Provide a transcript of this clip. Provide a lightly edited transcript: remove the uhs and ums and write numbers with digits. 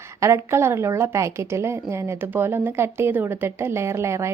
Red കളറിലുള്ള പാക്കറ്റിൽ ഞാൻ ഇതുപോലെ ഒന്ന് കട്ട് ചെയ്ത് കൊടുത്തിട്ട് ലെയർ ലെയറായിട്ട്.